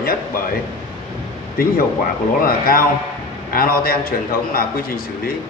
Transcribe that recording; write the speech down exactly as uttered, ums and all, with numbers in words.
Nhất bởi tính hiệu quả của nó là cao. Halogen truyền thống là quy trình xử lý.